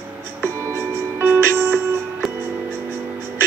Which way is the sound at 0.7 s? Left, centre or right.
Right.